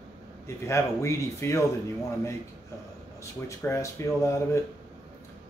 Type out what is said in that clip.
If you have a weedy field and you want to make a switchgrass field out of it,